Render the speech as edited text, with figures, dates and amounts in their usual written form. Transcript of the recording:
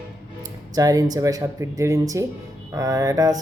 4 inch by 7 fit 1.5 ইঞ্চি। এটা।